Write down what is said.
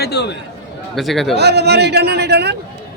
খাইতে হবে। বেঁচে খাইতে হবে। এটা নেন, এটা নেন।